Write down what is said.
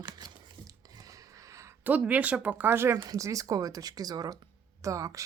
Тут більше покаже з військової точки зору. Так.